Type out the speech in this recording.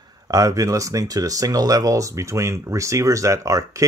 I've been listening to the signal levels between receivers that are